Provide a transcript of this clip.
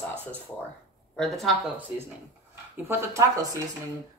Sauce is for, or the taco seasoning. You put the taco seasoning